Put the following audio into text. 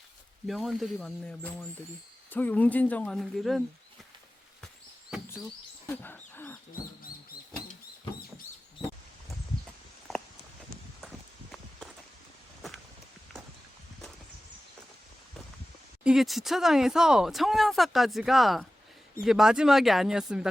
명언들이 많네요. 명언들이. 저기 웅진정 가는 길은 쭉. 이게 주차장에서 청량사까지가 이게 마지막이 아니었습니다.